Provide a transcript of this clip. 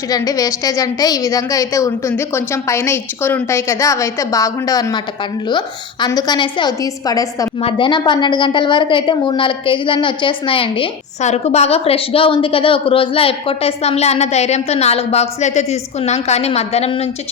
చూడండి, వేస్టేజ్ అంటే ఈ విధంగా అయితే ఉంటుంది. కొంచెం పైన ఇచ్చుకొని ఉంటాయి కదా, అవి అయితే బాగుండవు అనమాట పండ్లు. అందుకనేసి అవి తీసి పడేస్తాం. మధ్యాహ్నం 12 గంటల వరకు అయితే 3-4 కేజీలన్నీ వచ్చేస్తున్నాయండి. సరుకు బాగా ఫ్రెష్గా ఉంది కదా, ఒక రోజులో అయిపోగొట్టేస్తాంలే అన్న ధైర్యంతో 4 బాక్సులు అయితే తీసుకున్నాం. కానీ మధ్యాహ్నం నుంచి